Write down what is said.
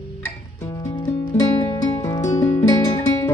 (no speech)